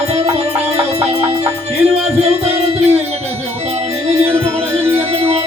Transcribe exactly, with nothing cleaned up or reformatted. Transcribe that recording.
అవతారం, బలరామ అవతారం, శ్రీనివాస అవతారం, శ్రీ వెంకటేశ్వర అవతారం. నిన్ను నేను పొగడంగా నీ ఎంతటి వాడు.